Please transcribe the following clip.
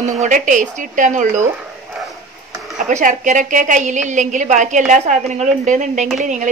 ഒന്നും കൂടെ ടേസ്റ്റ് കിട്ടാന്നുള്ളൂ. അപ്പോൾ ശർക്കര ഒക്കെ കയ്യിലില്ലെങ്കിൽ ബാക്കി എല്ലാ സാധനങ്ങളും ഉണ്ടെന്നുണ്ടെങ്കിൽ നിങ്ങൾ